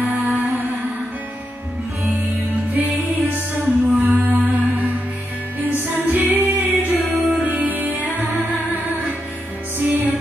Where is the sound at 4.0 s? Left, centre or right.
Right.